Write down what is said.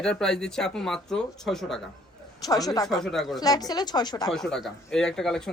এটার প্রাইস দিচ্ছে আপু মাত্র 600 টাকা। 600 টাকা। 600 টাকা করে। ফ্ল্যাট সেলে 600 টাকা। 600 টাকা। এই একটা কালেকশন।